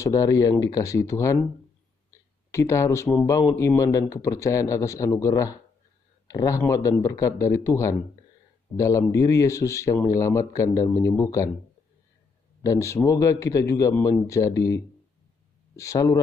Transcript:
Saudari yang dikasihi Tuhan, kita harus membangun iman dan kepercayaan atas anugerah, rahmat dan berkat dari Tuhan dalam diri Yesus yang menyelamatkan dan menyembuhkan. Dan semoga kita juga menjadi saluran.